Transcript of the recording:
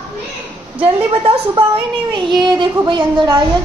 जल्दी बताओ सुबह हुई नहीं हुई? ये देखो भाई अंगड़ाई।